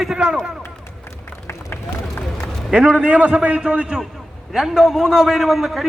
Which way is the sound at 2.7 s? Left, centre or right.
Centre.